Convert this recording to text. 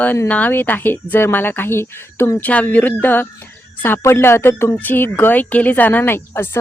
नाव येत आहे. जर मला काही तुमच्या विरुद्ध सापडलं तर तुमची गय केली जाणार नाही, असं.